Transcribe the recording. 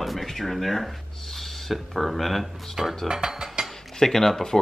That mixture in there. Sit for a minute, start to thicken up before.